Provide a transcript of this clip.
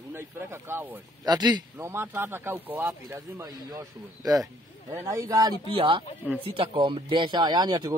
Unaipeleka car wash. Ati? No matter hata kama uko wapi, lazima ioshwe. Na hii gari pia sitakomdesha, yani ati.